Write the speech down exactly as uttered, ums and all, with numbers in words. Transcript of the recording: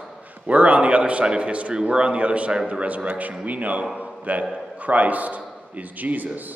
We're on the other side of history. We're on the other side of the resurrection. We know that Christ is Jesus.